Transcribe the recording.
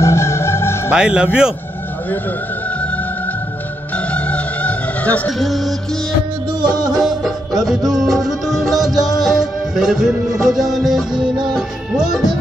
Bye, love you. Just दिल की ये दुआ है, कभी दूर तू ना जाए, तेरे बिन हो जाने जीना वो।